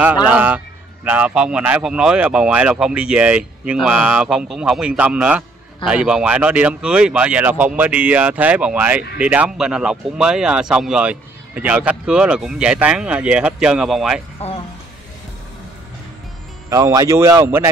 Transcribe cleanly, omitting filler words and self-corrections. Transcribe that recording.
Là Phong hồi nãy Phong nói bà ngoại là Phong đi về, nhưng mà Phong cũng không yên tâm nữa. Tại vì bà ngoại nói đi đám cưới, bởi vậy là Phong mới đi thế bà ngoại đi đám bên anh Lộc cũng mới xong rồi. Bây giờ khách khứa là cũng giải tán về hết trơn rồi bà ngoại. Rồi ngoại vui không? Bữa nay.